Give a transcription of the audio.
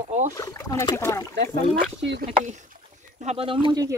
Oxe, onde é que tem camarão? Descendo mastiga. Aqui. Vou botar um monte aqui.